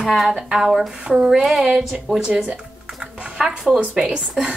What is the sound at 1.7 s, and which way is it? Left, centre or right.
Speech, centre.